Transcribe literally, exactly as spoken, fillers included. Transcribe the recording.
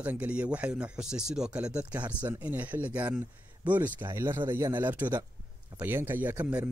Dhaqangeliyey, waxayna xusay sidoo kale dadka harsan inay xilligan booliska ay la rarayaan alaabtooda. Afhayeenka ayaa ka meer.